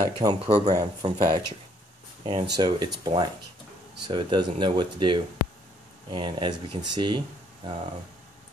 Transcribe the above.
Not come programmed from factory, and so it's blank, so it doesn't know what to do. And as we can see,